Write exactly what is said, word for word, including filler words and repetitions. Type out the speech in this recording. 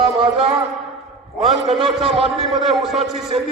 माझा मान खटावच्या मातीमध्ये ऊसाची शेती.